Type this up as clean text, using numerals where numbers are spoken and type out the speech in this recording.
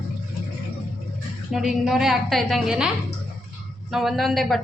ನೋಡಿ, ಹಿಂಗೆ ನೊರೆ ಆಗ್ತಾ ಇದ್ದಂಗೆನೆ ನಾವು ಒಂದೊಂದೇ.